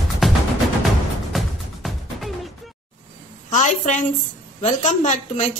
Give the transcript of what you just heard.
Hi friends, welcome back to my